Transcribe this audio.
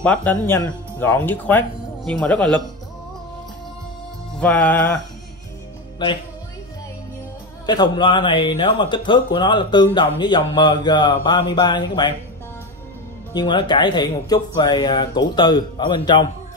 Bass đánh nhanh, gọn, dứt khoát nhưng mà rất là lực. Và đây, cái thùng loa này nếu mà kích thước của nó là tương đồng với dòng MG33 nha các bạn, nhưng mà nó cải thiện một chút về củ từ ở bên trong.